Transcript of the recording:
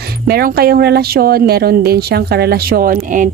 Meron kayong relasyon, meron din siyang karelasyon, and